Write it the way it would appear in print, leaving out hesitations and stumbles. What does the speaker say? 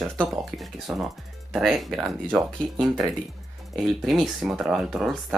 Certo pochi, perché sono tre grandi giochi in 3D. E il primissimo, tra l'altro, All Star.